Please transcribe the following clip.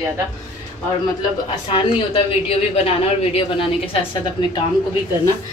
ज़्यादा, और मतलब आसान नहीं होता वीडियो भी बनाना और वीडियो बनाने के साथ साथ अपने काम को भी करना।